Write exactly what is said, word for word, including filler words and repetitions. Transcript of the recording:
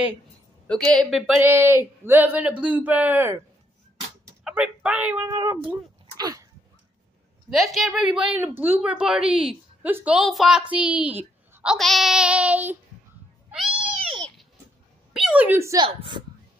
Okay, everybody, live in a blooper. Everybody, let's get everybody in a blooper party. Let's go, Foxy. Okay. Be with yourself.